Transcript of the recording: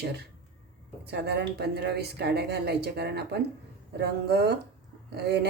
साधारण 15-20 काड्या घालायच्या, कारण आपण रंग येण्या.